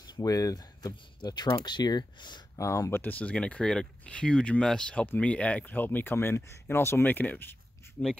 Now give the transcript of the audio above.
with the trunks here. But this is going to create a huge mess, helping me come in and also making